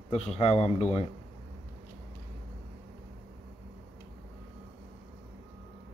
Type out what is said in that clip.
This is how I'm doing it.